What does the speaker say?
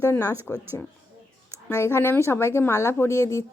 নাচ করছে। আর এখানে আমি সবাইকে মালা পরিয়ে দিচ্ছি।